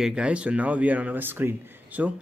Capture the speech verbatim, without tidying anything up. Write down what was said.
Okay guys, so now we are on our screen. So